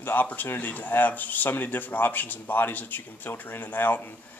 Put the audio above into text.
The opportunity to have so many different options and bodies that you can filter in and out, and